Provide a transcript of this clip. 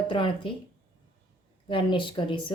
ત્રણથી ગાર્નિશ કરીશું.